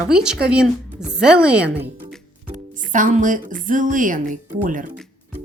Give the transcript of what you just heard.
Травичка він зелений. Саме зелений колір.